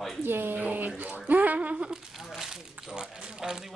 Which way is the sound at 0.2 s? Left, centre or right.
Right.